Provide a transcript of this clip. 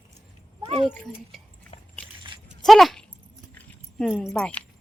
एक मिनिट, चला. बाय.